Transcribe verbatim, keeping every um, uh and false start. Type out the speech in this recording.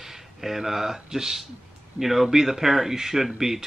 And uh, just, you know, be the parent you should be.